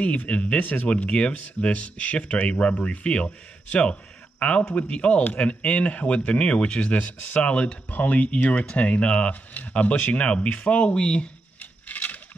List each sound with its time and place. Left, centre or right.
0.3 s speech: left
0.6 s speech: left
0.8 s speech: left
11.9 s a sound: left